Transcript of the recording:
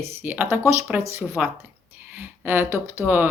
А також працювати. Тобто.